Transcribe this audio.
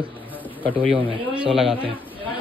कटोरियों में, सो लगाते हैं।